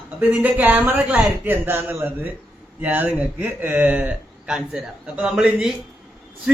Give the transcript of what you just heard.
അപ്പൊ ഇതിന്റെ camera clarity എന്താന്നുള്ളത് ഞാൻ നിങ്ങൾക്ക് കാണിച്ചു തരാം. അപ്പൊ നമ്മൾ ഇനി